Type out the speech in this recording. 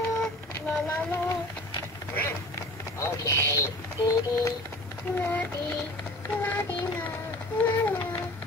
La la la. Okay. Dee dee, la dee, la dee la, la la.